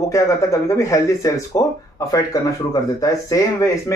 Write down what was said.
वो क्या करता है, कभी कभी हेल्दी सेल्स को अफेक्ट करना शुरू कर देता है। सेम वे इसमें।